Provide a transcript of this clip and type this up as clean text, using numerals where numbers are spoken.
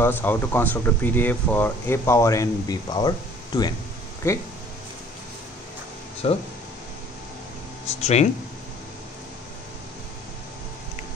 How to construct a PDF for a power n b power 2n. Okay, so string.